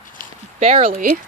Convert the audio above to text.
Barely.